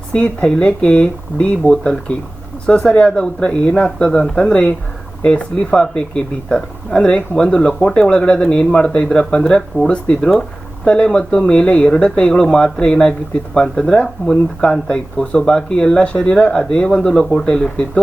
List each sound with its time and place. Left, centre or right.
0.1 s speech: centre